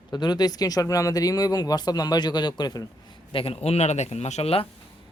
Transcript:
তো দ্রুত স্ক্রিনশট মেরে আমাদের ইমো এবং হোয়াটসঅ্যাপ নাম্বারে যোগাযোগ করে ফেলুন। দেখেন ওড়নাটা দেখেন, মাশাআল্লাহ।